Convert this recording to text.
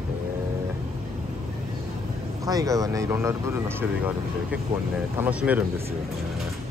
海外はね、いろんなブルの種類があるんで、結構ね、楽しめるんですよね。